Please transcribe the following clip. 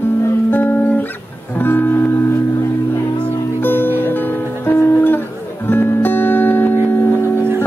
(no speech)